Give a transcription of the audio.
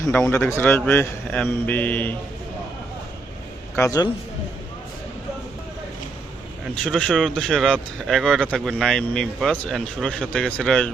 ডাউনটা থেকে ছেড়ে আসবে MB Kajal. And সুরেশ্বরের উদ্দেশ্যে রাত 11টা থাকবে 9 মিম 5। অ্যান্ড সুরেশ্বর থেকে ছেড়ে আসবে।